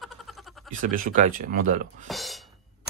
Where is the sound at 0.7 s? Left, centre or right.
Right.